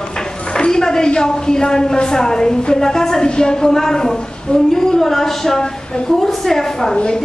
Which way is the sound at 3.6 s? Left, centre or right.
Centre.